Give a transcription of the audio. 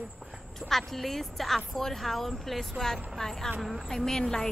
To at least afford her own place whereby I mean like.